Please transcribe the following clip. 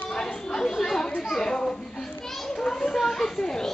Who's he talking to? Who's he talking to?